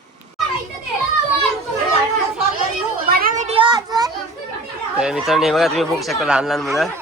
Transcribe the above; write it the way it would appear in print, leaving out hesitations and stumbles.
तर मित्रांनो, हे बघा, तुम्ही बघू शकता लहान लहान मुलं.